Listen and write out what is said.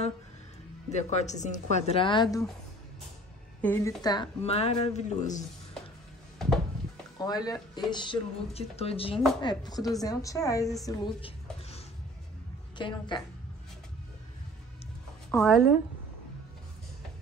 Decotezinho quadrado. Ele tá maravilhoso. Olha este look todinho. É, por R$ 200 esse look. Quem não quer? Olha.